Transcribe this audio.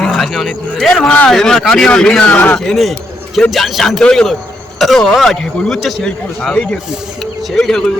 খাস না অনেক। এর ভাই কাটিয়ে খেয়ে নে, খেয়ে জান শান্ত হয়ে গেল। ও ঢেকুর হচ্ছে সেই পুরো, সেই ঢেকুর, সেই ঢেকুর।